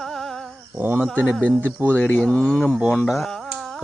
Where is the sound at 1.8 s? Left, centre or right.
Right.